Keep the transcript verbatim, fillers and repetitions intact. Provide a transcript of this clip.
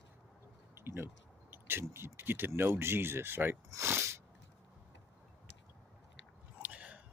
You know, to get to know Jesus, right?